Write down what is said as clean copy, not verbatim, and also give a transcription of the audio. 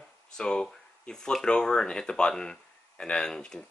So you flip it over and you hit the button, and then you can